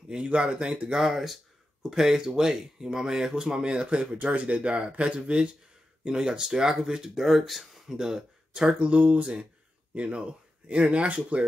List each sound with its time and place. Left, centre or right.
0.2 s speech: right
0.9 s speech: centre; by 4.2 s right
4.2 s speech: right; by 7.2 s centre
7.2 s speech: centre
8.0 s speech: centre; by 11.4 s right